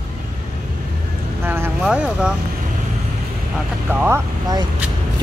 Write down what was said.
Này là hàng mới rồi con. Cắt cỏ đây.